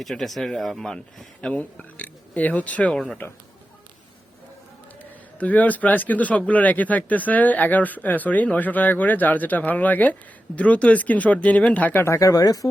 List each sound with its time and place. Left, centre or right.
0.0 s speech: centre
1.4 s speech: centre
5.4 s speech: centre
12.0 s speech: left